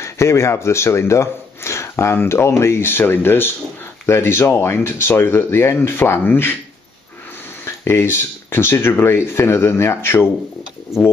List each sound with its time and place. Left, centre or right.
0.0 s speech: left
7.6 s speech: left